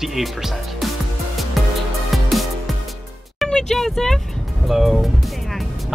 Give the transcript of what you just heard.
68%. I'm with Joseph. Hello. Say hi.